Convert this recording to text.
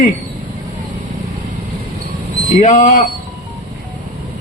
या.